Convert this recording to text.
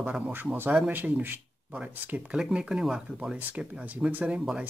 برای ما شما ظاهر می‌شه. اینو برای skip کلیک می‌کنیم و وقتی بالای skip از این می‌گذاریم، بالای.